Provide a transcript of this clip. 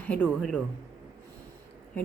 ให้ดูให้ดู